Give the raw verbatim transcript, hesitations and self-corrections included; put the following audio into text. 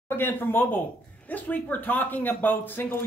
Again from Mobo. This week we're talking about single